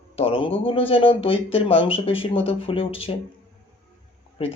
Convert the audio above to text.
তরঙ্গগুলো যেন দৈত্যের মাংসপেশির মতো ফুলে উঠছে।